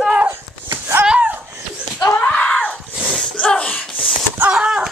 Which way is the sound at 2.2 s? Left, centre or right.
Left.